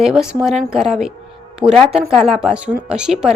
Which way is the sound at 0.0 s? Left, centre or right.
Centre.